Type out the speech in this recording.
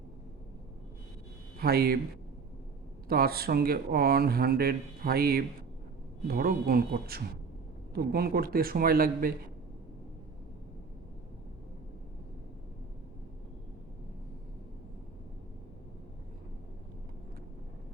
5 তার সঙ্গে 105 ধরো গুণ করছো, তো গুণ করতে সময় লাগবে।